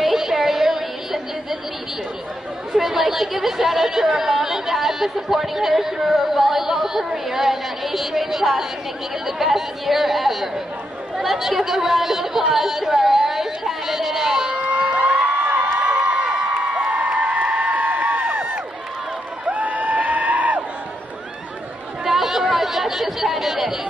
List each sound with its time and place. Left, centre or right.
0.0 s music: centre
2.8 s speech: centre
11.1 s chatter: centre
14.6 s crowd: right
19.4 s a sound: right
22.0 s chatter: centre